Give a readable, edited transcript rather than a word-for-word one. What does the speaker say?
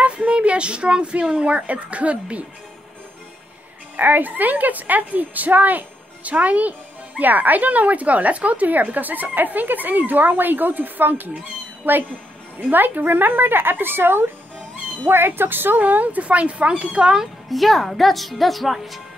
Have maybe a strong feeling where it could be. I think it's at the Tiny. Yeah, I don't know where to go. Let's go to here because I think it's in the doorway you go to Funky. Like, remember the episode where it took so long to find Funky Kong? Yeah, that's right.